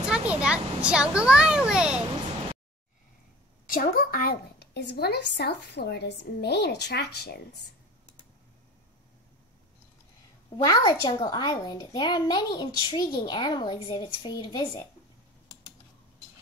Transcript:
Talking about Jungle Island. Jungle Island is one of South Florida's main attractions. While at Jungle Island, there are many intriguing animal exhibits for you to visit.